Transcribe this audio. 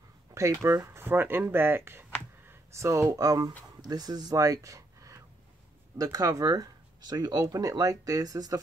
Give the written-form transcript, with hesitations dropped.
Paper front and back. So this is like the cover. So you open it like this. This is the